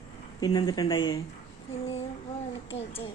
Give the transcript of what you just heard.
പിന്നെന്തിട്ടുണ്ടായേ? പിന്നെ.